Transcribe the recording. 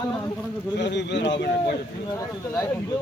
হবে না।